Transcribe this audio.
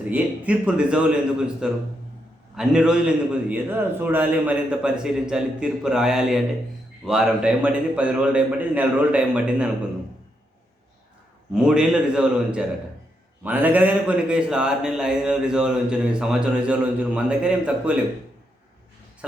ఏ తీర్పులు రిజర్వ్లు ఎందుకు ఉంచుతారు? అన్ని రోజులు ఎందుకు? ఏదో చూడాలి, మరింత పరిశీలించాలి, తీర్పు రాయాలి అంటే వారం టైం పట్టింది, 10 రోజులు టైం పట్టింది, నెల రోజులు టైం పట్టింది అనుకుందాం. 3 ఏళ్ళు రిజర్వ్లో ఉంచారట. మన దగ్గర కానీ కొన్ని కేసులు 6 నెలలు, 5 నెలలు రిజర్వ్లో ఉంచారు, సంవత్సరం రిజర్వ్లో ఉంచారు. మన దగ్గర ఏం తక్కువ లేవు. అసలు.